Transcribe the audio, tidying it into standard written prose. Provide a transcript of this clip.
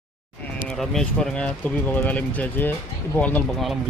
ரமேஷ் பாருங்கள், தொப்பி பக்கம் வேலையை முடிச்சாச்சு. இப்போ வளர்ந்தால் பக்கம் வேலை.